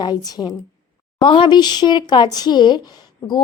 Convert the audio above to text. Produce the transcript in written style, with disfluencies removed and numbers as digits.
চাইছেন। মহাবিশ্বের কাছে।